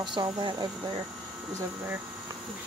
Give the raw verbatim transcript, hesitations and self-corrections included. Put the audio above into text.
I saw that over there. It was over there.